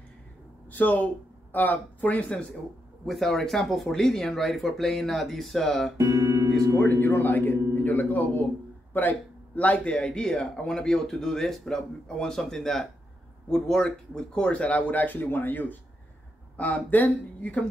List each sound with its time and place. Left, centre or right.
0.7 s speech: left
3.1 s speech: centre
5.9 s speech: right
6.9 s speech: left
9.6 s speech: centre